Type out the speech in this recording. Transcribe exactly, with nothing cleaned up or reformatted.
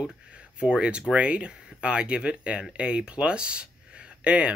For its grade, I give it an A plus. And